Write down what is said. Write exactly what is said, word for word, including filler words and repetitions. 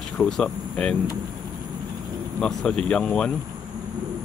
Close up and not such a young one.